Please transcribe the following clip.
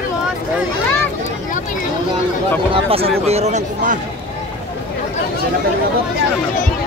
Apa sa gobyerno ng kuma. Sila pa.